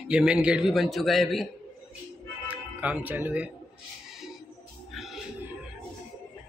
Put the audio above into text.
ये main gate भी बन चुका है, अभी काम चालू है।